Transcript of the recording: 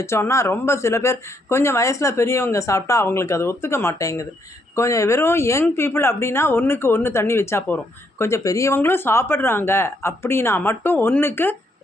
வச்சோன்னா ரொம்ப சில பேர் கொஞ்சம் வயசில் பெரியவங்க சாப்பிட்டா அவங்களுக்கு அது ஒத்துக்க மாட்டேங்குது. கொஞ்சம் வெறும் யங் பீப்புள் அப்படின்னா 1க்கு 1 தண்ணி வச்சா போதும். கொஞ்சம் பெரியவங்களும் சாப்பிட்றாங்க அப்படின்னா மட்டும் 1க்கு.